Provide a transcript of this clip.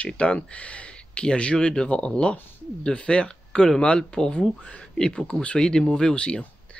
Shaitan qui a juré devant Allah de faire que le mal pour vous et pour que vous soyez des mauvais aussi. Hein.